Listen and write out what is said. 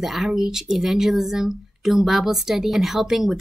The outreach, evangelism, doing Bible study, and helping with